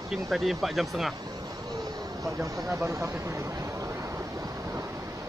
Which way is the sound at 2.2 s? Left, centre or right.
Right.